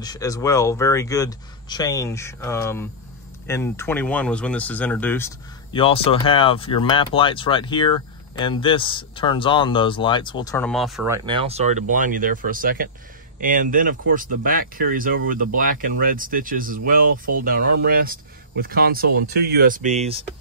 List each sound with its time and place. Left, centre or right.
0.0 s speech: centre
11.2 s speech: centre